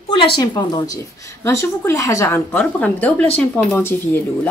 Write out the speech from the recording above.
و la chaîne pendentif. غنشوفوا كل حاجة عن قرب. غنبداو ب la chaîne pendentif هي الأولى.